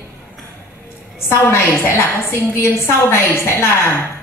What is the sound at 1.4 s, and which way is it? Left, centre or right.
A woman's voice, left.